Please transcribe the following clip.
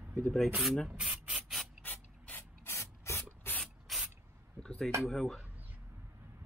With the brake cleaner, because they do have.